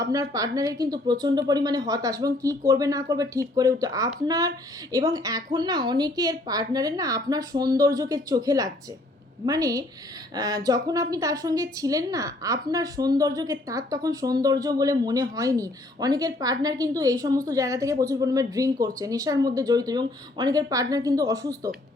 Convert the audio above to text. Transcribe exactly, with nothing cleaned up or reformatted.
আপনার পার্টনারের কিন্তু প্রচণ্ড পরিমাণে হতাশ এবং কী করবে না করবে ঠিক করে উঠতে আপনার। এবং এখন না অনেকের পার্টনারের না আপনার সৌন্দর্যকে চোখে লাগছে, মানে যখন আপনি তার সঙ্গে ছিলেন না, আপনার সৌন্দর্যকে তার তখন সৌন্দর্য বলে মনে হয়নি। অনেকের পার্টনার কিন্তু এই সমস্ত জায়গা থেকে প্রচুর পরিমাণে ড্রিঙ্ক করছে, নেশার মধ্যে জড়িত, এবং অনেকের পার্টনার কিন্তু অসুস্থ।